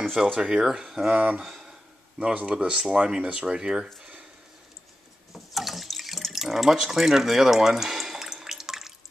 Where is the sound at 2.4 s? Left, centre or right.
Right.